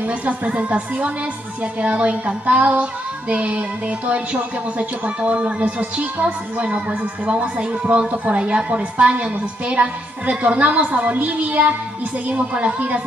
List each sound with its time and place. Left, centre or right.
0.2 s speech: right